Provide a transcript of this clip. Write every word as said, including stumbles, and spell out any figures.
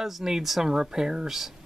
Does need some repairs.